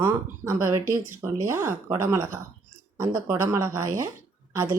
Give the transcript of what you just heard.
நம்ம வெட்டி வச்சுருக்கோம் இல்லையா குடமிளகா, அந்த குடமிளகாயை அதில்.